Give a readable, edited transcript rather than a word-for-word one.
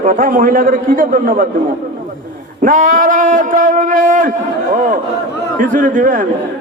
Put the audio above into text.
কথা মহিলাদের কি দিয়ে ধন্যবাদ দেবো? নারায়ে তাকবীর। ও খিচুড়ি দিবেন?